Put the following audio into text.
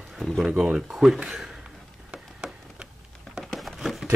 I'm going to go on a quick.